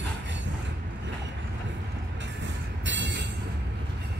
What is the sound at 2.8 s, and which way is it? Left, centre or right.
Train, right.